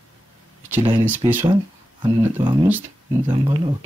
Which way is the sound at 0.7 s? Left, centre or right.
Centre.